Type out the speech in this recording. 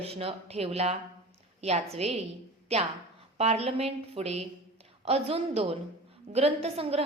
प्रश्न ठेवला. याचवेळी त्या पार्लमेंटपुढे अजून दोन ग्रंथसंग्रह.